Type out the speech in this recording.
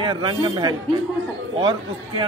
रंग महल और उसके।